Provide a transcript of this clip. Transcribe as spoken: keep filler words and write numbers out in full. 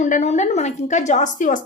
ఉండను ఉండను మనకి ఇంకా జాస్తి వస్తుంది.